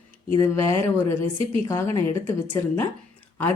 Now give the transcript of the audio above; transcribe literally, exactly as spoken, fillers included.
இது வேறு ஒரு ரெசிபிக்காக நான் எடுத்து வச்சுருந்தேன்.